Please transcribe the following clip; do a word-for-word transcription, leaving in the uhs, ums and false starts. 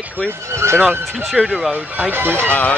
Quid. When I lived in Tudor Road, eight quid. Uh,